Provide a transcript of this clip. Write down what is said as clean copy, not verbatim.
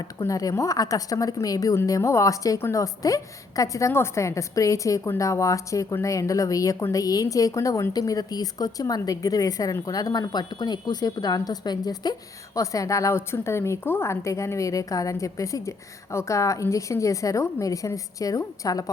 పట్టుకున్నారేమో, ఆ కస్టమర్కి మేబీ ఉందేమో. వాష్ చేయకుండా వస్తే ఖచ్చితంగా వస్తాయంట. స్ప్రే చేయకుండా, వాష్ చేయకుండా, ఎండలో వేయకుండా, ఏం చేయకుండా ఒంటి మీద తీసుకొచ్చి మన దగ్గర వేశారనుకోండి, అది మనం పట్టుకుని ఎక్కువసేపు దాంతో స్పెండ్ చేస్తే వస్తాయంట. అలా వచ్చి ఉంటుంది మీకు, అంతేగాని వేరే కాదని చెప్పేసి ఒక ఇంజెక్షన్ చేశారు, మెడిసిన్ ఇచ్చారు. చాలా.